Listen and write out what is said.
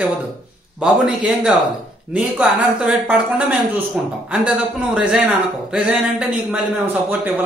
ఇవ్వదు. బాబు నీకేం కావాలి, నీకు అనర్హత వేటు పడకుండా మేము చూసుకుంటాం, అంతే తప్ప నువ్వు రిజైన్ అనుకో. రిజైన్ అంటే నీకు మళ్ళీ మేము సపోర్ట్ ఇవ్వలేము.